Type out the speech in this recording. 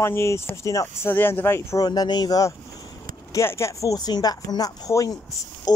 And use 15 up to the end of April and then either get 14 back from that point.